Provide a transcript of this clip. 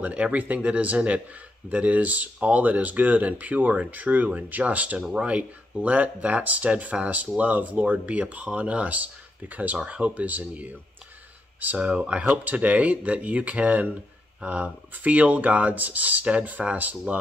and everything that is in it, that is all that is good and pure and true and just and right. Let that steadfast love, Lord, be upon us, because our hope is in you. So I hope today that you can feel God's steadfast love.